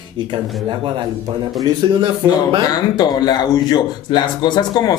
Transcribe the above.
Y cantó la Guadalupana, pero lo hizo de una forma. No canto, la huyó. Las cosas como